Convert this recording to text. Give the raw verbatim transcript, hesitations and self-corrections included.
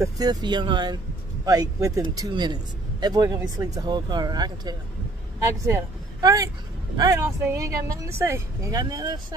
The fifth yawn, like within two minutes. That boy gonna be asleep the whole car. I can tell. I can tell. All right. All right, Austin, you ain't got nothing to say. You ain't got nothing to say.